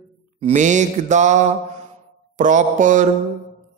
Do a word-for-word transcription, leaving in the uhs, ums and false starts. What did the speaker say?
Make the proper.